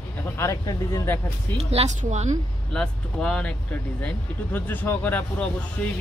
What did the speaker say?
এখন আরেকটা ডিজাইন দেখাচ্ছি, last one একটা ডিজাইন। একটু ধৈর্য সহকারে আপুরা অবশ্যই।